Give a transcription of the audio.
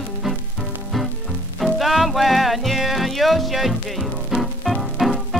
Somewhere near your shirt tail.